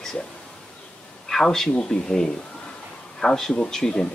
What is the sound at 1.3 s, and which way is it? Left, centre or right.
Speech, centre.